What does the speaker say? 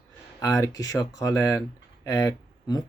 আর কৃষক হলেন এক।